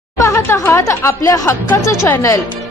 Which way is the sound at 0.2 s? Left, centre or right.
Left.